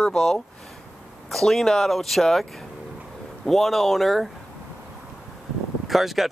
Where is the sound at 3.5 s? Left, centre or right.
Centre.